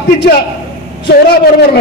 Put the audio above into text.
तिच्या चोराबरोबर.